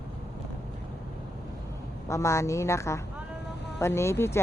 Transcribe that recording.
ประมาณนี้นะคะ วันนี้พี่แจ